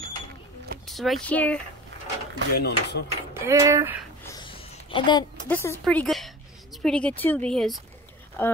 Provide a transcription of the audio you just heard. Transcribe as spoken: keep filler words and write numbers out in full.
It's right here. There. And then this is pretty good. It's pretty good too because.